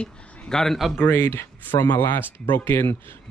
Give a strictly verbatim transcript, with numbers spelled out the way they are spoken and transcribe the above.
Got an upgrade from my last broken.